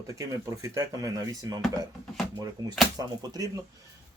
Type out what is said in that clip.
Такими профітеками на 8 ампер. Може, комусь так само потрібно.